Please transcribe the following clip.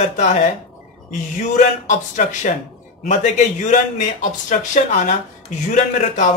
करता है urine obstruction, मतलब कि यूरिन में ऑब्स्ट्रक्शन आना, यूरिन में रुकावट।